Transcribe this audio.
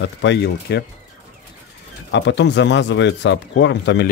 От поилки. А потом замазываются обкорм там или